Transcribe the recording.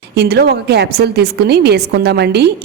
ఇందులో ఒక క్యాప్సూల్ తీసుకుని వేసుకుందామండి.